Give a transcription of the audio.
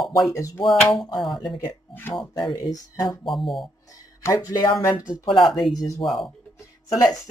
Wait as well. All right, let me get, well, there it is. Have one more. Hopefully I remember to pull out these as well. So let's